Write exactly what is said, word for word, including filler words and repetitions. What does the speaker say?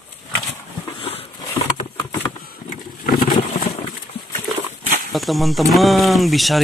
Teman-teman bisa.